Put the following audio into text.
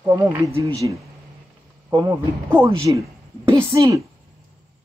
Kòman w vle dirije l? Kòman w vle korije l? Enbesil!